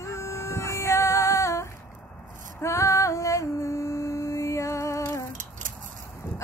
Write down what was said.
Hallelujah.